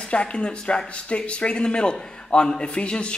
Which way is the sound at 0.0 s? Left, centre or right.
Left.